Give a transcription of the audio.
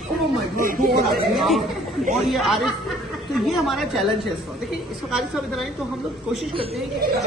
Oh my God, दो और आते हैं और ये आरिफ, तो ये हमारा चैलेंज है इस वक्त। देखिए इस वक्त आरिफ साहब इधर आए तो हम लोग कोशिश करते हैं कि।